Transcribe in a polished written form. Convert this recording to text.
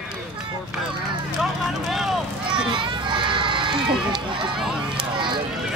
Don't let him hold!